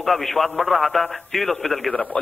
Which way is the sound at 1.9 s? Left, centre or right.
Centre.